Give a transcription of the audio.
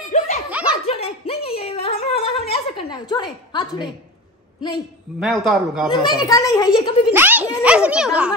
हाथ छोड़े। नहीं, ये हमने ऐसे करना है, छोड़े हाथ छोड़े। नहीं मैं उतार लूंगा। मैंने कहा नहीं है ये कभी भी नहीं, ऐसे नहीं होगा।